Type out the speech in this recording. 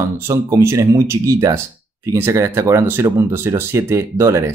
Son comisiones muy chiquitas. Fíjense que está cobrando 0.07 dólares.